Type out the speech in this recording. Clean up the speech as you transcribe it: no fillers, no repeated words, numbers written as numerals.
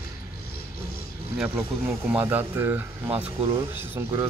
Mi-a plăcut mult cum a dat masculul și sunt curios.